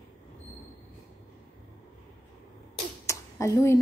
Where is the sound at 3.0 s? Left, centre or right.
Centre.